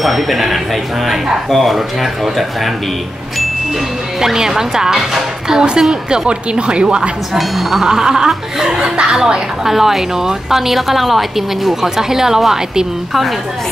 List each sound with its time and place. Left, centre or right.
0.0 s speech: centre
4.2 s a woman's voice: centre
7.3 s speech: centre
7.8 s a woman's voice: centre